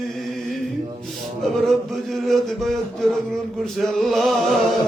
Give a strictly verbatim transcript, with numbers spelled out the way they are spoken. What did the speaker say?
আমার আব্বা হাতে বায়াত যারা গ্রহণ করছে আল্লাহ।